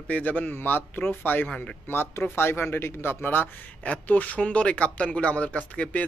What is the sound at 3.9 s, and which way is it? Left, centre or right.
Speech, left.